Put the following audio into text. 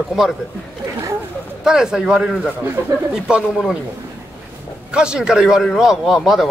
困るで。ただでさえ言われるんだから、一般の者にも。家臣から言われるのは、まあ、まだ。